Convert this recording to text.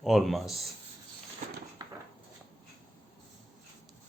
Olmaz.